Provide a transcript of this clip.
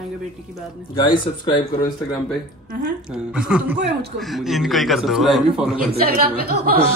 बेटी की बाद में। गाइस सब्सक्राइब करो इंस्टाग्राम पे। तुमको या मुझको? इनको ही कर दो। सब्सक्राइब भी फॉलो कर दो। इंस्टाग्राम पे तो।